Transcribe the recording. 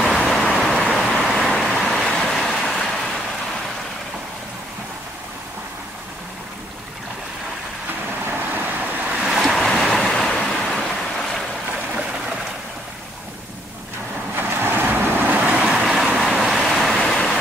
(no speech)